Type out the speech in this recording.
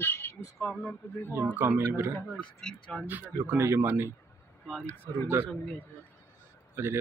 उस कॉर्नर पे देखो। ये मकाम इब्राहिम, रुकन यमानी और उधर हजर।